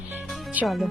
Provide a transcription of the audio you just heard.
চলো।